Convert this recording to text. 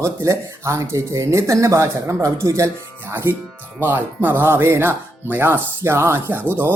ലോകത്തിൽ എന്നെ തന്നെ ശരണം പ്രാപിച്ചു വെച്ചാൽ യാഹി സർവാത്മഭാവേന മയാസ്യാഹ്യഹുതോ.